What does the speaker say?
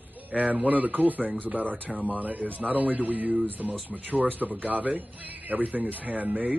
And one of the cool things about our Teremana is not only do we use the most maturest of agave, everything is handmade.